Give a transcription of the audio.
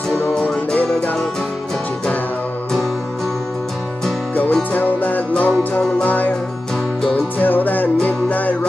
Sooner or later, gotta cut you down. Go and tell that long-tongued liar. Go and tell that midnight.